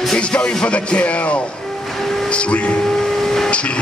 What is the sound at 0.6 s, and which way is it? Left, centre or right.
Speech, left.